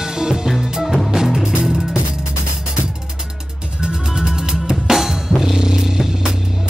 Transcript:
(no speech)